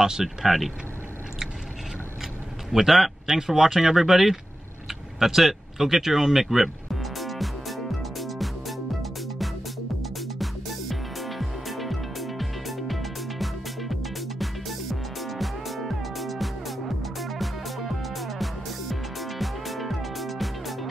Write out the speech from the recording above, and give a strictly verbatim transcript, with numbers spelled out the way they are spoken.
Sausage patty. With that, thanks for watching, everybody. That's it. Go get your own McRib.